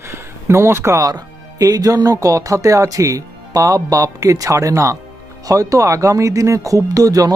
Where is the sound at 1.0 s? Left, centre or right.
Right.